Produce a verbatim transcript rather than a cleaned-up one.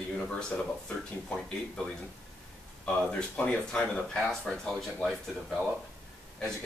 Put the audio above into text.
Universe at about thirteen point eight billion. Uh, there's plenty of time in the past for intelligent life to develop. As you can